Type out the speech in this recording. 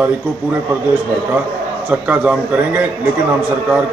तारीख को पूरे प्रदेश भर का चक्का जाम करेंगे, लेकिन हम सरकार।